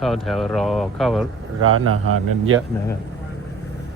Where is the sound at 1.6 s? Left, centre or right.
Right.